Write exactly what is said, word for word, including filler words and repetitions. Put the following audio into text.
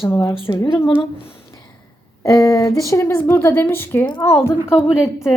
Olarak söylüyorum bunu. E, dişilimiz burada demiş ki aldım, kabul etti.